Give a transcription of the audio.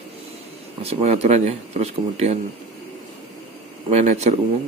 Masuk pengaturan ya, terus kemudian manajer umum.